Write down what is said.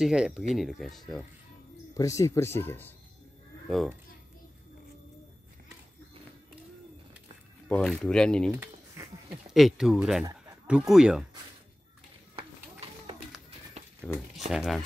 Kayak begini loh guys, tuh. Bersih-bersih guys. Tuh. Pohon durian ini. Durian. Duku ya. Tuh, saya langsung.